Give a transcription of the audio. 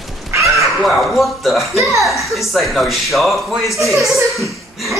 Oh, wow, what the? Look. This ain't no shark. What is this?